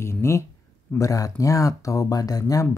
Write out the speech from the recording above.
Ini beratnya atau badannya.